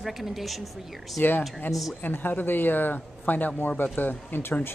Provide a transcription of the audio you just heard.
Recommendation for years. Yeah, and how do they find out more about the internship?